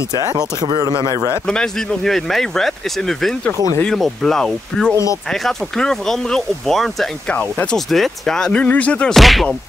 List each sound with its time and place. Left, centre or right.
0.1 s speech: right
1.0 s a man's voice: left
1.5 s speech: centre
7.2 s speech: left
7.7 s speech: centre
9.1 s speech: centre